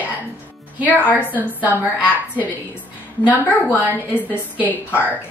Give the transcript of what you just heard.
End. Here are some summer activities. Number one is the skate park.